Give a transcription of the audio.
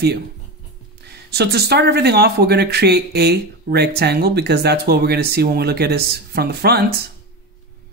View. So to start everything off, we're going to create a rectangle because that's what we're going to see when we look at this from the front.